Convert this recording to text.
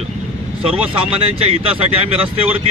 सर्वसामान्यांच्या हितासाठी आम्ही रस्त्यावरती.